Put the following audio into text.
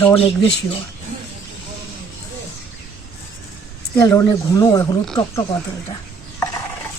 অনেক বেশি হয়, তেলটা অনেক ঘন হয়, হলুদ টকটক হয় তেলটা।